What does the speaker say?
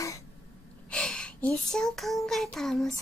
一生考えたらもう。